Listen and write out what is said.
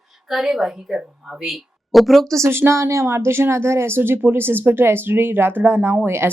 કાર્યવાહી કરવામાં આવી. ઉપરોક્ત સૂચના અને માર્ગદર્શન આધારે SOG police inspector SD Ratda નાઓએ.